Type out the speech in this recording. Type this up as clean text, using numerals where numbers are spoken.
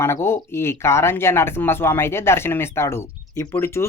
మనకు ఈ కారంజ నరసింహస్వామి అయితే దర్శనమిస్తాడు. ఇప్పుడు.